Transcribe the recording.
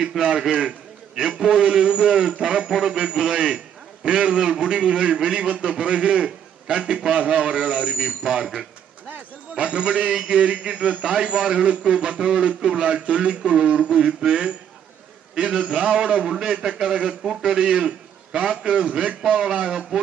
இருக்கிறார்கள். எப்போதிலிருந்து அது தரப்படும் என்பதை தேர்தல் முடிவுகள் வெளிவந்த பிறகு கண்டிப்பாக அவர்கள் அறிவிப்பார்கள். மற்றபடி இங்கே இருக்கின்ற தாய்மார்களுக்கும் மற்றவர்களுக்கும் நான் சொல்லிக்கொள்ள விரும்புகின்றேன், இந்த திராவிட முன்னேற்ற கழக கூட்டணியில் காங்கிரஸ் வேட்பாளராக.